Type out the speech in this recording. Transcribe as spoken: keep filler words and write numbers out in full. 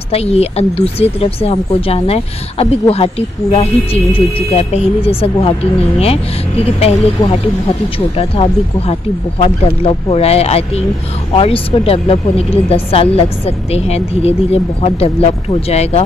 ये दूसरी तरफ से हमको जाना है। अभी गुवाहाटी पूरा ही चेंज हो चुका है, पहले जैसा गुवाहाटी नहीं है, क्योंकि पहले गुवाहाटी बहुत ही छोटा था, अभी गुवाहाटी बहुत डेवलप हो रहा है। I think और इसको डेवलप होने के लिए दस साल लग सकते हैं, धीरे धीरे बहुत डेवलप्ड हो जाएगा।